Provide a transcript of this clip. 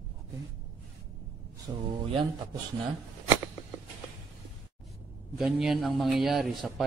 Okay. So, yan, tapos na. Ganyan ang mangyayari sa